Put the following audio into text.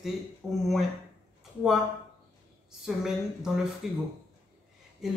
Au moins 3 semaines dans le frigo. Et